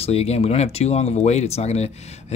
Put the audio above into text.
Again, we don't have too long of a wait. It's not going to, I